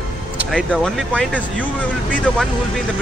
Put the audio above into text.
Right? The only point is you will be the one who will be in the